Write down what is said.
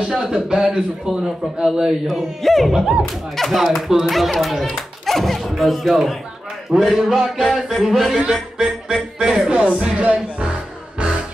Shout out to Bad News for pulling up from LA, yo. Yeah. My guy pulling up on us. Let's go. We ready to rock, guys? We ready? Let's go, DJ.